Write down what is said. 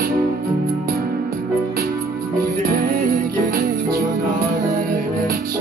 그대에게 전화를.